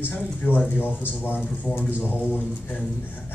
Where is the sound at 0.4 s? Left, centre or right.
Left.